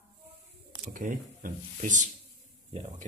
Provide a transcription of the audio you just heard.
Okay, and peace. Yeah, okay.